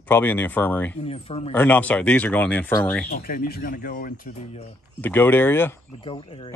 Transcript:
Probably in the infirmary. In the infirmary. Or no, I'm sorry. These are going in the infirmary. Okay, and these are going to go into the goat area? The goat area.